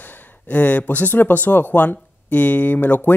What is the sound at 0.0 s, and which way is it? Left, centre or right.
Speech, left.